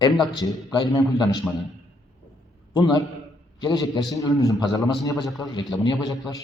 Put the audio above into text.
Emlakçı, gayrimenkul danışmanı. Bunlar gelecekler, sizin ürününüzün pazarlamasını yapacaklar, reklamını yapacaklar.